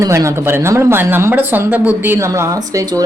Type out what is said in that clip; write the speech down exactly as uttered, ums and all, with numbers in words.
വേണമെന്നൊക്കെ പറയും. നമ്മൾ നമ്മുടെ സ്വന്തം ബുദ്ധിയിൽ നമ്മൾ ആശ്രയിച്ച്.